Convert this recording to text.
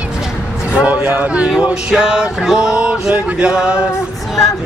Twoja miłość jak morze gwiazd.